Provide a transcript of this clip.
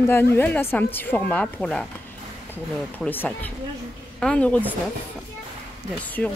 Annuel, là, c'est un petit format pour le sac. 1,19 €. Bien sûr,